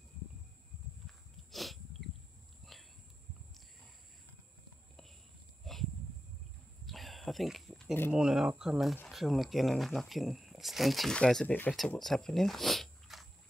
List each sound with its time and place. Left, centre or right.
1.0 s dog: centre
2.6 s a sound: centre
6.9 s a sound: centre
8.1 s speech: centre
11.1 s speech: centre
11.4 s speech: left
12.0 s speech: centre